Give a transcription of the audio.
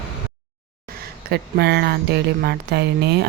Cut ಮಾಡೋಣ ಅಂತೇಳಿ ಮಾಡ್ತಾಯಿದ್ದೀನಿ.